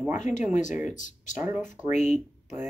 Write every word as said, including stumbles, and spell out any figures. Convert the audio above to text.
Washington Wizards started off great, but